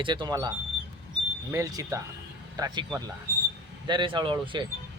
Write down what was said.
याचे तुम्हाला मेल चिता ट्रॅफिकमधला द्या रेस हळूहळू शेट.